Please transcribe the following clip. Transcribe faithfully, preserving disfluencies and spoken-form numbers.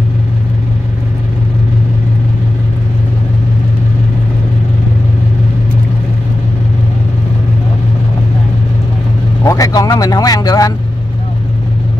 Ủa cái con đó mình không ăn được anh?